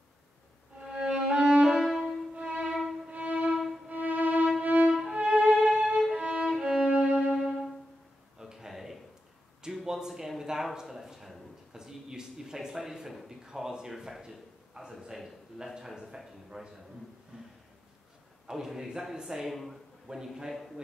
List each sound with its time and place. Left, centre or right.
0.7 s violin: centre
1.8 s music: centre
2.3 s violin: right
4.9 s violin: centre
5.6 s violin: centre
6.1 s violin: right
6.4 s violin: centre
7.0 s music: right
8.4 s a sound: centre
13.5 s a man's voice: centre
17.3 s a sound: centre
18.5 s a man's voice: centre
20.1 s a man's voice: centre